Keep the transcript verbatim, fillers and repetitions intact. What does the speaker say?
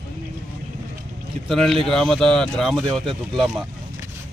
ಕಿತ್ತನಹಳ್ಳಿ ಗ್ರಾಮದ ಗ್ರಾಮ ದೇವತೆ ದುಗ್ಲಮ್ಮ.